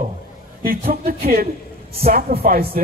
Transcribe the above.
He took the kid, sacrificed it.